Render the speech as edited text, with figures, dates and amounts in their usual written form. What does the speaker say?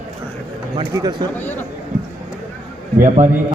मांडकीकर sir. व्यापारी.